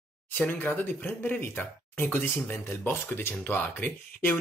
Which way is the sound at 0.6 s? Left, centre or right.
Left.